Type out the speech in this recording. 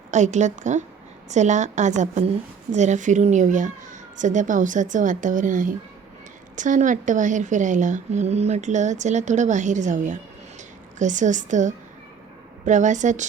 ऐकलत का? चला आज आपण जरा फिरून येऊया. सध्या पावसाचं वातावरण आहे, छान वाटतं बाहेर फिरायला, म्हणून म्हटलं चला थोडं बाहेर जाऊया. कसं असतं प्रवासात.